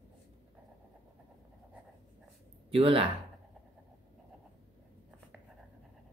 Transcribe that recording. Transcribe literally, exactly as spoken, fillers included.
Chứa là.